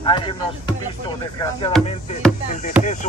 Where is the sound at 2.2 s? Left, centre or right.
Centre.